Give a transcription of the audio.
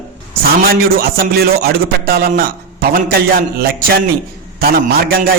సామాన్యుడు అసెంబ్లీలో అడుగుపెట్టాలన్న పవన్ కళ్యాణ్ లక్ష్యాన్ని తన మార్గంగా.